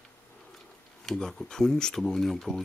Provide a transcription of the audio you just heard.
Вот так вот, фунь, чтобы у него получилось.